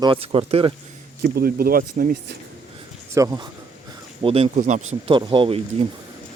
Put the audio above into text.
Продаватися квартири, які будуть будуватися на місці цього будинку з написом "Торговий дім".